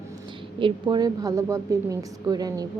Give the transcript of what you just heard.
এরপরে ভালোভাবে মিক্স করে নিব।